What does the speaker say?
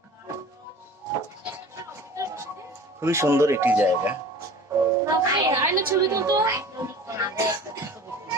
খুবই সুন্দর একটি জায়গা। ছবি তুলতো।